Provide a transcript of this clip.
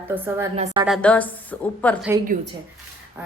તો સવારના 10:30 ઉપર થઈ ગયું છે.